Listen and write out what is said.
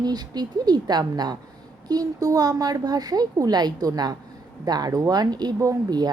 নিষ্কৃতি দিতাম না, কিন্তু আমার ভাষায় কুলাইত না। দারোয়ান এবং।